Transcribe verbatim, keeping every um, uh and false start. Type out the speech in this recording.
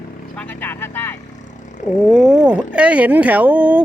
บางกระจาดท่าใต้ โอ้เอ๊ะเห็นแถว